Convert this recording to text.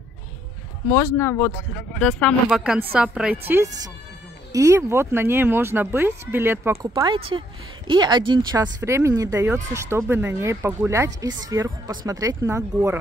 Можно вот до самого конца пройтись. И вот на ней можно быть. Билет покупайте. И 1 час времени дается, чтобы на ней погулять и сверху посмотреть на город.